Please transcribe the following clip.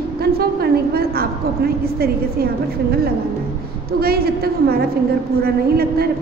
Confirm करने के बाद आपको अपना इस तरीके से यहाँ पर फिंगर लगाना है। तो गाइस जब तक हमारा फिंगर पूरा नहीं लगता है।